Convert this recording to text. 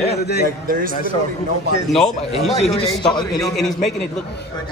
Like, there is literally nobody. Nobody. He just started, and he's making it look.